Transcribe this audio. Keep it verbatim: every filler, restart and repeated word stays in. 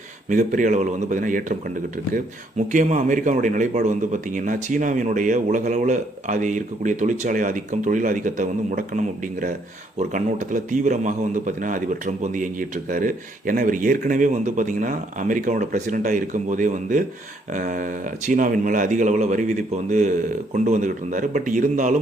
மிகப்பெரிய அளவில் வந்து பார்த்திங்கன்னா ஏற்றம் கண்டுகிட்டு இருக்கு. முக்கியமாக அமெரிக்காவுடைய நிலைப்பாடு வந்து பார்த்திங்கன்னா சீனாவினுடைய உலகளவில் அது இருக்கக்கூடிய தொழிற்சாலை ஆதிக்கம், தொழில் ஆதிக்கத்தை வந்து முடக்கணும் அப்படிங்கிற ஒரு கண்ணோட்டத்தில் தீவிரமாக வந்து பார்த்திங்கன்னா அதிபர் ட்ரம்ப் வந்து இயங்கிட்டு இருக்காரு. ஏன்னா இவர் ஏற்கனவே வந்து பார்த்திங்கன்னா அமெரிக்காவோட பிரசிடெண்ட்டாக இருக்கும்போதே வந்து சீனாவின் மேலே அதிக அளவில் வரி விதிப்பை வந்து கொண்டு வந்துக்கிட்டு இருந்தார். பட் இருந்தாலும்.